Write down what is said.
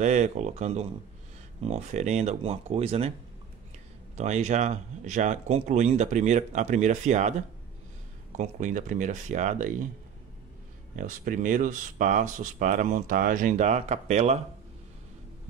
Colocando uma oferenda, alguma coisa, né? Então aí já concluindo a primeira fiada, aí, os primeiros passos para a montagem da capela.